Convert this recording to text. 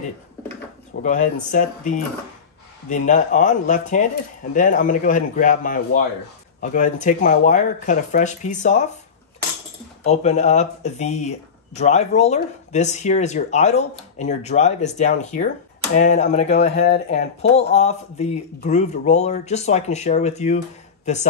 So we'll go ahead and set the nut on left-handed, and then I'm gonna go ahead and grab my wire. I'll go ahead and take my wire, cut a fresh piece off, open up the drive roller. This here is your idle and your drive is down here. And I'm gonna go ahead and pull off the grooved roller just so I can share with you the